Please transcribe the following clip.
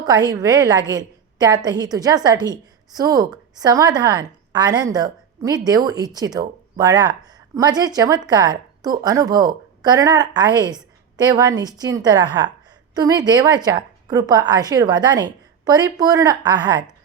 काही वेळ लागेल, त्यातही तुझ्यासाठी सुख, समाधान, आनंद मी देऊ इच्छितो. बाळा, माझे चमत्कार तू अनुभव करणार आहेस, तेव्हा निश्चिंत राहा. तुम्ही देवाच्या कृपा आशीर्वादाने परिपूर्ण आहात.